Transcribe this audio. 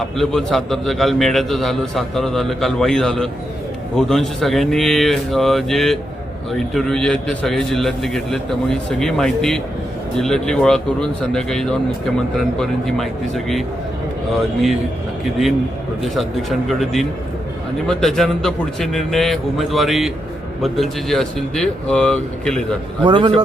आपलं पण सातारचं काल मेढ्याचं झालं, सातारा झालं, काल वाई झालं. बहुतांशी सगळ्यांनी जे इंटरव्ह्यू जे आहेत ते सगळे जिल्ह्यातले घेतले. त्यामुळे ही सगळी माहिती जिल्ह्यातली गोळा करून संध्याकाळी जाऊन मुख्यमंत्र्यांपर्यंत ही माहिती सगळी मी नक्की देईन, प्रदेश अध्यक्षांकडे देईन आणि मग त्याच्यानंतर पुढचे निर्णय उमेदवारीबद्दलचे जे असतील ते केले जातील.